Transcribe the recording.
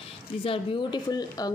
These are beautiful.